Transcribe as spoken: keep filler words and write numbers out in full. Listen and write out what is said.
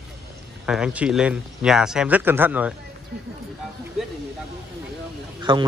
Anh chị lên nhà xem rất cẩn thận rồi. Không.